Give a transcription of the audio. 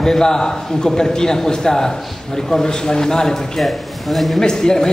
Aveva in copertina questa, non ricordo adesso l'animale perché non è il mio mestiere, ma